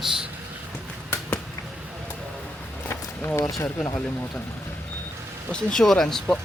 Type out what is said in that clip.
Yung ORCR ko nakalimutan ko. Tapos insurance po.